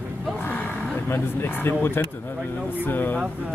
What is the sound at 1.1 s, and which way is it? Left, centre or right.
Speech, left.